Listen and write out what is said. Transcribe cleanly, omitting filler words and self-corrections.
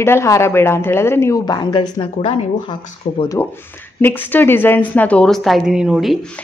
Bridal ಹಾರ ಬೇಡ ಅಂತ ಹೇಳಿದ್ರೆ ನೀವು ಬ್ಯಾಂಗಲ್ಸ್ನ ಕೂಡ ನೀವು ಹಾಕ್ಸ್ಕೋಬೋದು. ನೆಕ್ಸ್ಟ್ ಡಿಸೈನ್ಸ್ನ ತೋರಿಸ್ತಾ ಇದ್ದೀನಿ ನೋಡಿ.